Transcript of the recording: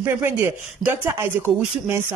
Mprempren deɛ, Dr. Isaac Owusu Mensah.